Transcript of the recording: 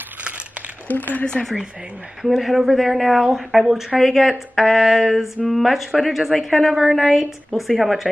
I think that is everything. I'm gonna head over there now. I will try to get as much footage as I can of our night. We'll see how much I